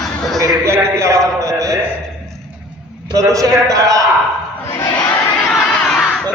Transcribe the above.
Okay, बघूया किती आवाज मोठा येतोय. प्रदूषण टाळा.